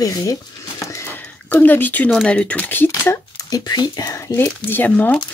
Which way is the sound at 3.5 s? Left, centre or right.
Left.